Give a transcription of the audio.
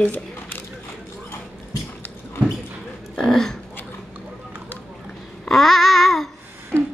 Is it?